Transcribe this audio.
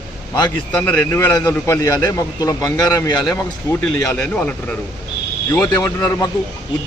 మాకు ఇస్తున్న 2500 రూపాయలు ఇవ్వాలి, మాకు తులం బంగారం ఇవ్వాలి, మాకు స్కూటీలు ఇవ్వాలి అని వాళ్ళు అంటున్నారు. యువత ఏమంటున్నారు, మాకు.